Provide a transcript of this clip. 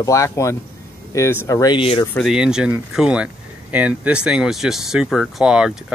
The black one is a radiator for the engine coolant, and this thing was just super clogged.